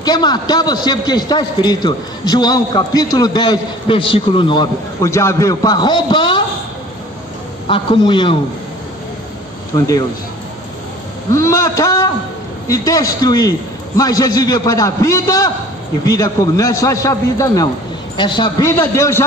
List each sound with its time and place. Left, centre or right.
0.0 s a man's voice: centre
7.6 s a man's voice: left
9.8 s a man's voice: centre
11.3 s a sound: centre
12.6 s a man's voice: centre